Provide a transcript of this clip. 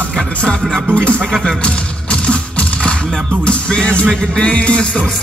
Got the trap in that booty. I got the in that booty. Bands make a dance.